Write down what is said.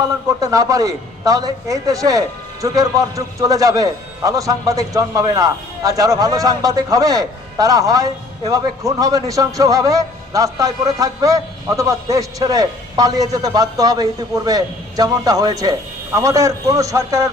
পালন করতে না পারি, তাহলে এই দেশে যুগের পর যুগ চলে যাবে, ভালো সাংবাদিক জন্মাবে না। আর যারা ভালো সাংবাদিক হবে তারা হয় এভাবে খুন হবে নৃশংসভাবে, রাস্তায় পড়ে থাকবে, অথবা দেশ ছেড়ে পালিয়ে যেতে বাধ্য হবে ইতিপূর্বে যেমনটা হয়েছে। আমাদের কোন সরকারের।